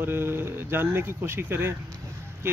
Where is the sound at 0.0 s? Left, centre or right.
Right.